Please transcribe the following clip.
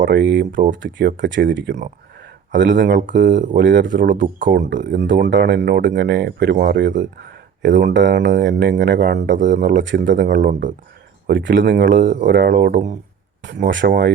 പറയുകയും പ്രവർത്തിക്കുകയൊക്കെ ചെയ്തിരിക്കുന്നു. അതിൽ നിങ്ങൾക്ക് വലിയ തരത്തിലുള്ള ദുഃഖമുണ്ട്. എന്തുകൊണ്ടാണ് എന്നോടിങ്ങനെ പെരുമാറിയത്, എന്തുകൊണ്ടാണ് എന്നെ ഇങ്ങനെ കണ്ടത് എന്നുള്ള ചിന്ത നിങ്ങളിലുണ്ട്. ഒരിക്കലും നിങ്ങൾ ഒരാളോടും മോശമായി.